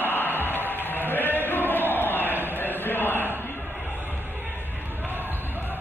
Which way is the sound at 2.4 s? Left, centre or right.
Left.